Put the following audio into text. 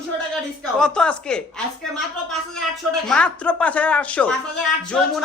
200 টাকা ডিসকাউন্ট। কত আজকে? আজকে মাত্র 5800 টাকা। মাত্র 5800। 5800। যমুনা।